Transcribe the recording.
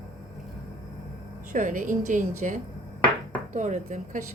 Şöyle ince ince doğradığım kaşar.